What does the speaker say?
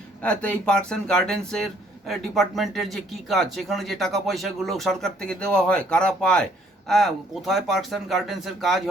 হ্যাঁ, তো এই পার্কস অ্যান্ড গার্ডেন্সের ডিপার্টমেন্টের যে কী কাজ, সেখানে যে টাকা পয়সাগুলো সরকার থেকে দেওয়া হয় কারা পায়, হ্যাঁ, কোথায় পার্কস অ্যান্ড গার্ডেন্সের কাজ।